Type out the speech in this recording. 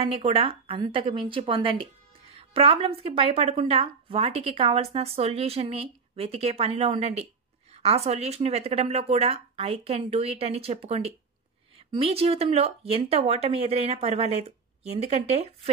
కూడా అంతకు మించి పొందండి. ప్రాబ్లమ్స్కి భయపడకుండా వాటికి కావాల్సిన సొల్యూషన్ని వెతికే పనిలో ఉండండి. ఆ సొల్యూషన్ వెతకడంలో కూడా I can do it అని చెప్పుకోండి. మీ జీవితంలో ఎంత ఓటమి ఎదురైనా పర్వాలేదు, ఎందుకంటే.